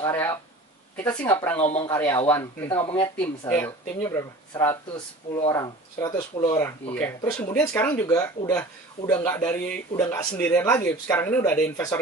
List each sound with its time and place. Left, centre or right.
0.0 s speech: centre
1.6 s speech: left
2.0 s speech: centre